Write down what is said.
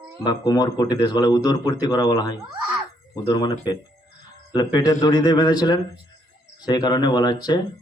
বা কোমর কটিদেশ বলে উদরপূর্তি করা বলা হয়। উদর মানে পেট, তাহলে পেটের দড়ি দিয়ে বেঁধেছিলেন, সেই কারণে বলা হচ্ছে।